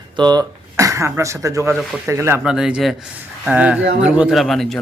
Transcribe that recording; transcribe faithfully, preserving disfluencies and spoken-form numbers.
তো আপনার সাথে যোগাযোগ করতে গেলে আপনাদের এই যে আহ, ধ্রুবতারা বাণিজ্য।